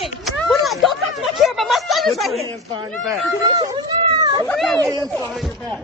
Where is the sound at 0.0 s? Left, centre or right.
Centre.